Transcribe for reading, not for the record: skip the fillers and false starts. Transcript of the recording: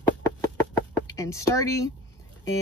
and sturdy.